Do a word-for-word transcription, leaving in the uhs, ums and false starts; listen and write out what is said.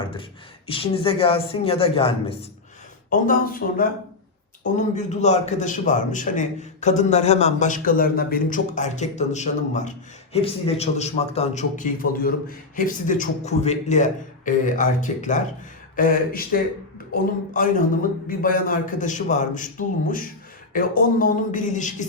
İşinize gelsin ya da gelmesin. Ondan sonra onun bir dul arkadaşı varmış. Hani kadınlar hemen başkalarına, benim çok erkek danışanım var. Hepsiyle çalışmaktan çok keyif alıyorum. Hepsi de çok kuvvetli e, erkekler. E, işte onun aynı hanımın bir bayan arkadaşı varmış, dulmuş. E, onunla onun bir ilişkisi